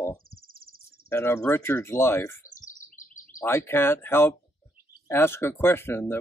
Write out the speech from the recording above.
And of Richard's life, I can't help ask a question that